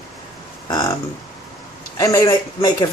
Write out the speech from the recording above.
I may make a